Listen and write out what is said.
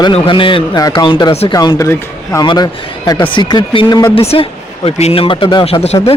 ওখানে কাউন্টার আছে, কাউন্টারে আমার একটা secret pin number দিছে। ওই পিন নাম্বারটা দেওয়ার সাথে সাথে।